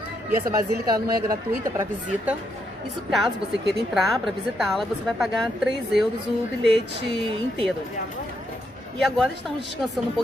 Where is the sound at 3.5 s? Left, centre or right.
Right.